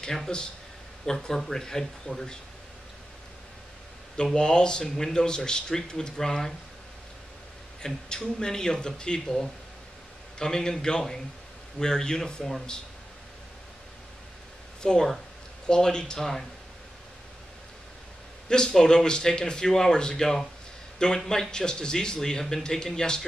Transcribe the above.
Campus or corporate headquarters. The walls and windows are streaked with grime, and too many of the people coming and going wear uniforms. 4. Quality time. This photo was taken a few hours ago, though it might just as easily have been taken yesterday.